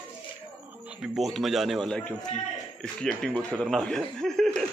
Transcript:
अभी बहुत मज़ा आने वाला है क्योंकि इसकी एक्टिंग बहुत खतरनाक है।